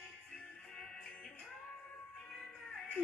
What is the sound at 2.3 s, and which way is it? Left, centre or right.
Music, centre.